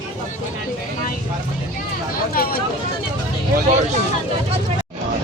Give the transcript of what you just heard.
All yours.